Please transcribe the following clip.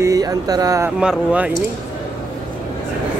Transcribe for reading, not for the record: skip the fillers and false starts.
Di antara Marwah ini.